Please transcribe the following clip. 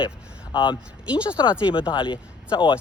Інша сторона цієї медалі — це ось.